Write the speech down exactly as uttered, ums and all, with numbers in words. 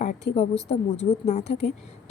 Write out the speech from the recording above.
আর্থিক অবস্থা মজবুত না থাকে।